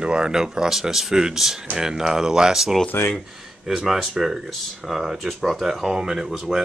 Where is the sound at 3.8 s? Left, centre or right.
Centre.